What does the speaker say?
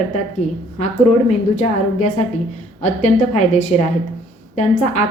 करतात की अक्रोड मेंदूच्या आरोग्यासाठी अत्यंत फायदेशीर आहेत. त्यांचा.